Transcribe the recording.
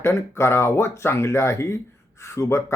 करावं चांगल्याही शुभ.